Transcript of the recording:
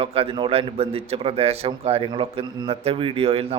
അതിനോടനുബന്ധിച്ച പ്രദേശവും കാര്യങ്ങളൊക്കെ ഇന്നത്തെ വീഡിയോയിൽ.